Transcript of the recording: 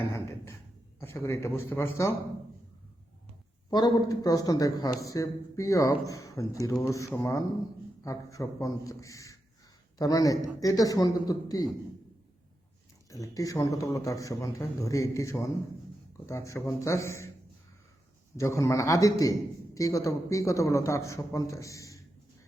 900। আশা করি এটা বুঝতে পারছো। পরবর্তী প্রশ্ন দেখো আসছে, P of zero সমান 850। তার মানে এটা সমান কিন্তু টি। তাহলে টি সমান কত বলতো? 850। ধরি টি সমান কত? 850। যখন মানে আদিতে টি কত, পি কত বলতো? 850।